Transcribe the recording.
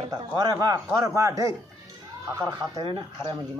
Kore bá, kore bá de'it. Hakarak hatene ne'e, haree ema.